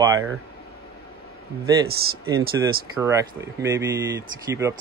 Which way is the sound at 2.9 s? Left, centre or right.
Centre.